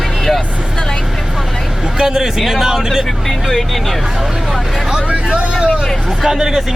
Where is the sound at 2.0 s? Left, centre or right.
Centre.